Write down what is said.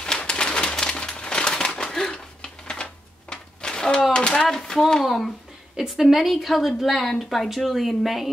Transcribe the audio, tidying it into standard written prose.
Oh, bad form. It's The Many-Coloured Land by Julian May.